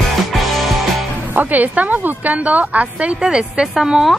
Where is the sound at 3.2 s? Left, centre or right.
Centre.